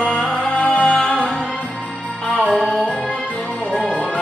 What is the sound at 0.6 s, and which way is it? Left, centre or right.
Music, left.